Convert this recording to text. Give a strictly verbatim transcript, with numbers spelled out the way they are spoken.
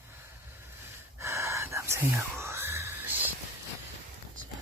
남생이하고.